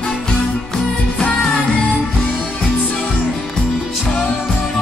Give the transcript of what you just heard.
불타는 그 입술.